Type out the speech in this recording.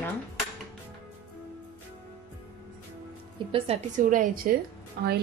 இப்போ சட்டி சூடாயிடுச்சு. ஆயில்.